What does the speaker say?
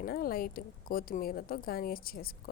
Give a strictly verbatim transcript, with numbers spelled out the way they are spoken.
Light కొత్తిమీరతో garnish చేసుకో.